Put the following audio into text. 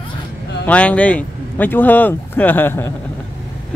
Ngoan đi mấy chú Hương.